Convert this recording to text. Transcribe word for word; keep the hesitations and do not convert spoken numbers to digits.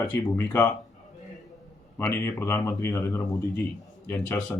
ची भूमिका माननीय प्रधानमंत्री नरेंद्र मोदीजी यांच्या.